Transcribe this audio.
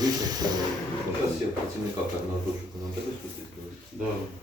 Зараз я працівника карного розшуку нам дали сюди. Да.